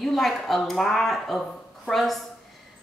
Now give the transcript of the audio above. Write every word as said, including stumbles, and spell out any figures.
You like a lot of crust.